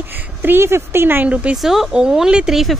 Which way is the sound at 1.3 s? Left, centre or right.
Right.